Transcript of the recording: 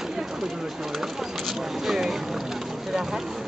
De la race.